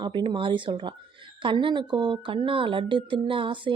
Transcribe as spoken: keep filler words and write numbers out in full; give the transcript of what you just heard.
அப்படின்னு மாறி சொல்கிறா. கண்ணனுக்கோ கண்ணா லட்டு தின்ன ஆசை.